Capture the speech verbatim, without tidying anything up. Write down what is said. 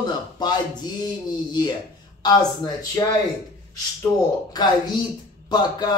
Падение означает, что ковид пока